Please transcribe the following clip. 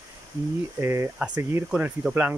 Y a seguir con el fitoplancton.